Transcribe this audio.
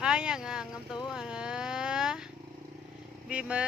Ai yang ngam tu. Bime.